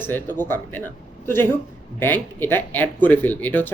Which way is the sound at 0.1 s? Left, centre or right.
Centre.